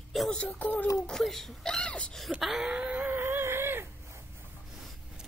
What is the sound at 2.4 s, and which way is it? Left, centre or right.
Speech, centre.